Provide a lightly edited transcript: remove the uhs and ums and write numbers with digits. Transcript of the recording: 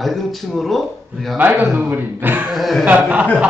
맑은 층으로 우리가 맑은 눈물입니다. 네.